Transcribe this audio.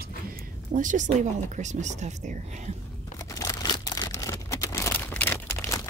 Let's just leave all the Christmas stuff there.